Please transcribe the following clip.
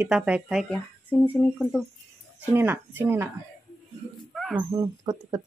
Kita baik-baik ya. Sini sini kuntul. Sini nak, sini nak. Nah ini ikut ikut.